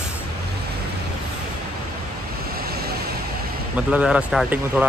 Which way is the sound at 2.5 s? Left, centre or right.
Right.